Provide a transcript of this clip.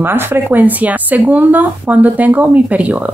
más frecuencia. Segundo, cuando tengo mi periodo.